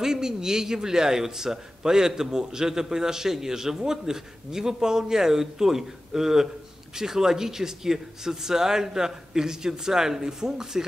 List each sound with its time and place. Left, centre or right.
0.0 s a man's voice: centre